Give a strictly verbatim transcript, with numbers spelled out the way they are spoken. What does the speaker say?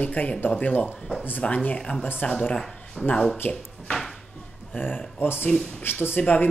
Je dobilo zvanje ambasadora nauke. E, osim što se bavimo